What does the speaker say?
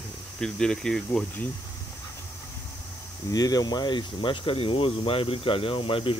O filho dele aqui é gordinho. E ele é o mais carinhoso, mais brincalhão, mais beijo.